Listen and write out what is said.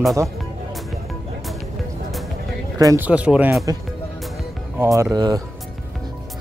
था। ट्रेंड्स का स्टोर है यहाँ पे और।